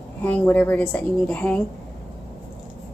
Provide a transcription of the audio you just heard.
Hang whatever it is that you need to hang.